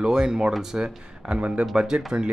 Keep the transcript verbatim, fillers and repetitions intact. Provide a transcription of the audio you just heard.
Low end models and வந்து budget friendly.